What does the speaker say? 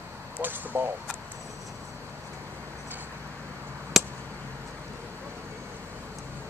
Watch the ball.